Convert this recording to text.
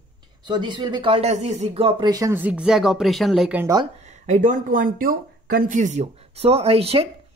So this will be called as the zig operation, zigzag operation, like and all. I don't want to confuse you. So I said.